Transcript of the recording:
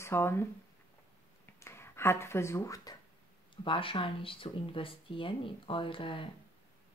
Hat versucht, wahrscheinlich zu investieren in eure.